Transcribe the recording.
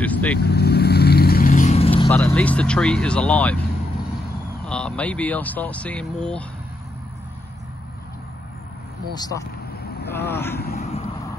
Thick, but at least the tree is alive. Maybe I'll start seeing more stuff.